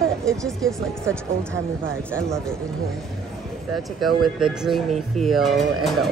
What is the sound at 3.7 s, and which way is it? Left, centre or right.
Speech, centre.